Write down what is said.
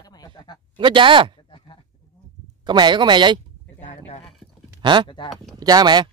Có cha. Có mẹ, có mẹ vậy? Hả? Cha mẹ.